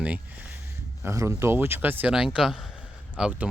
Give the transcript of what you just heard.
Грунтовочка сіренька, авто.